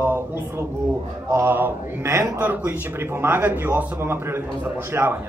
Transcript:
Uslugu mentor koji će pripomagati osobama prilikom zapošljavanja.